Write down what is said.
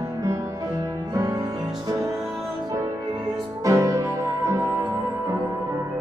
This child is born.